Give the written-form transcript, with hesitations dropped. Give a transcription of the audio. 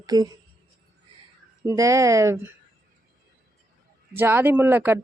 இந்த ஜாதி முல்லை கட்.